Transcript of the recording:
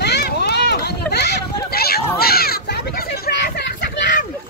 Sabi kasi pre, salaksak lang!